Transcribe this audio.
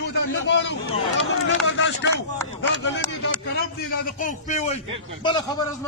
دا نه غواړو، دا موږ نه برداشت کوو. دا غلي دي، دا کرپټ دي، دا د قوم خپې وایي. بله خبره.